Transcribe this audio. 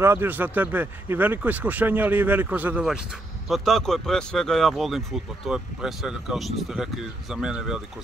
Radiš za tebe i veliko iskušenje, ali i veliko zadovoljstvo. Pa tako je, pre svega ja volim fudbal, to je pre svega, kao što ste rekli, za mene veliko.